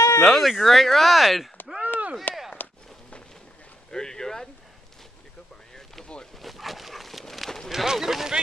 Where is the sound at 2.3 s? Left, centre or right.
Left.